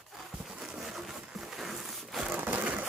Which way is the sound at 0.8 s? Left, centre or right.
Centre.